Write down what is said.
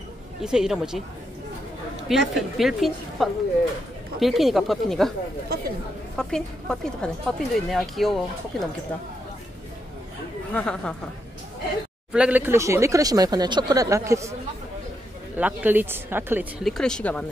이 새 이름 뭐지? 빌핀? 빌핀이가 puffin이가? Puffin. Puffin? Puffin도 파네. Puffin도 있네. 아, 귀여워. Puffin 너무 귀엽다. Black licorice, licorice 많이 파네. 초콜릿 licorice, licorice가 많네.